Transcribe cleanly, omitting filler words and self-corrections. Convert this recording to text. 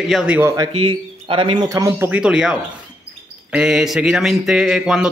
Ya os digo, aquí ahora mismo estamos un poquito liados. Seguidamente, cuando